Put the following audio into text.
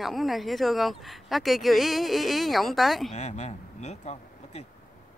Ngỗng này dễ thương không? Lucky kêu ý ý ý, ý ngỗng tới. Nè nè, nước con, Lucky.